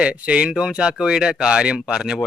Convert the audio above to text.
ഷൈൻ ടോം ചാക്കോയുടെ കാര്യം പറഞ്ഞ പോലെ.